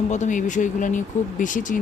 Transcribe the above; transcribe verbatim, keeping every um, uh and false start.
প্রথম এই বিষয়গুলো নিয়ে খুব বেশি।